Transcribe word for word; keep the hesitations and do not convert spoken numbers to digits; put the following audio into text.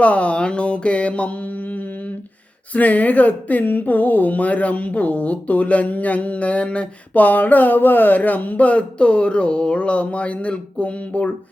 കേമം. സ്നേഹത്തിൻ പൂമരം പൂത്തുലഞ്ഞങ്ങനെ പാടവരമ്പത്തൊരോളമായി നിൽക്കുമ്പോൾ.